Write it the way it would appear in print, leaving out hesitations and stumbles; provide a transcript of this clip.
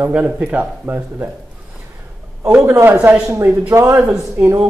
I'm going to pick up most of that. Organisationally, the drivers in